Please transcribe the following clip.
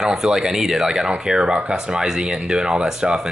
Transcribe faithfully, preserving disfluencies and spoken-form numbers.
I don't feel like I need it. Like, I don't care about customizing it and doing all that stuff. And